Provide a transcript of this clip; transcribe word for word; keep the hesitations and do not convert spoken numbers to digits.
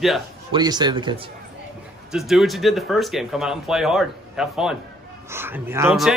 Yeah. What do you say to the kids? Just do what you did the first game. Come out and play hard. Have fun. I mean, I don't Don't change.